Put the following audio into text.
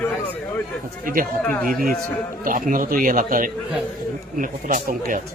আচ্ছা, এই যে হাতি বেরিয়েছে, তো আপনারা তো এই এলাকায় মানে কতটা আতঙ্কে আছে?